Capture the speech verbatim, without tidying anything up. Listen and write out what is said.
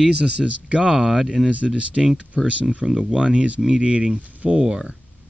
Jesus is God and is a distinct person from the one he is mediating for.